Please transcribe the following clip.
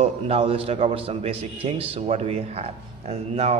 Now let's talk about some basic things what we have. And now